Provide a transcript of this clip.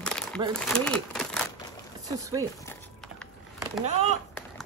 But it's sweet. It's too sweet. No.